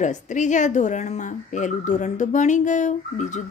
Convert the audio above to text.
ત્રીજા ધોરણમાં. પહેલું ધોરણ તો ભણી ગયો, બીજું.